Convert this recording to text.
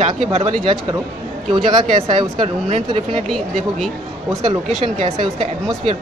जाके भरवाली जज करो कि वो जगह कैसा है, उसका रूम रेंट तो डेफिनेटली देखोगे, उसका लोकेशन कैसा है, उसका एटमॉस्फेयर।